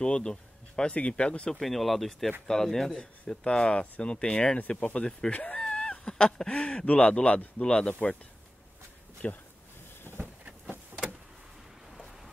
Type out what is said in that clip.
Todo. Faz o seguinte, pega o seu pneu lá do step que tá lá dentro. Você não tem hérnia, você pode fazer força. Do lado, do lado, do lado da porta. Aqui, ó.